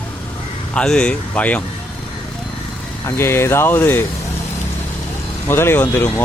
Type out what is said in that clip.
அது பயம். அங்கே ஏதாவது முதலை வந்துடுமோ?